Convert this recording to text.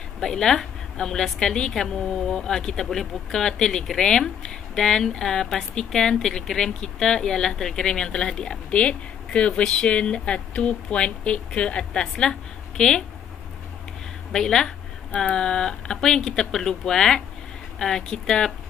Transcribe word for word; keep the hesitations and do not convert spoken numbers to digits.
Baiklah, uh, mula sekali kamu uh, kita boleh buka Telegram dan uh, pastikan Telegram kita ialah Telegram yang telah diupdate ke version uh, dua titik lapan ke atas lah. Okey. Baiklah, uh, apa yang kita perlu buat? Uh, kita